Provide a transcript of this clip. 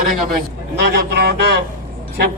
ధైర్యంగా మేము ఎందుకు చెప్తున్నామంటే.